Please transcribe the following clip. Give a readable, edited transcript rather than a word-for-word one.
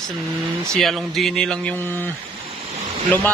Si Along Dini lang yung luma.